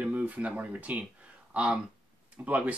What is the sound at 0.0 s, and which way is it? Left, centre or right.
Speech, centre.